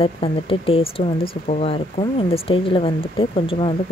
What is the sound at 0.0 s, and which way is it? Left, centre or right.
Speech, left.